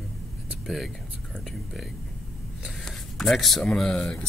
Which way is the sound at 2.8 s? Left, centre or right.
Centre.